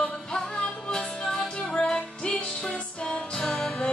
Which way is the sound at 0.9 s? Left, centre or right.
Centre.